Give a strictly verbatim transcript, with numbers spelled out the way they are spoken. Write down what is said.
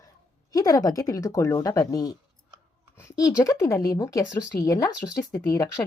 ಇದರ ಬಗ್ಗೆ ತಿಳಿದುಕೊಳ್ಳೋಣ ಬನ್ನಿ. ಈ ಜಗತ್ತಿನಲ್ಲಿ ಮುಖ್ಯ ಸೃಷ್ಟಿ, ಎಲ್ಲ ಸೃಷ್ಟಿಸ್ಥಿತಿ, ರಕ್ಷಣೆ.